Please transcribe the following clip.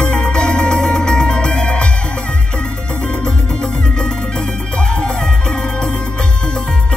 (no speech)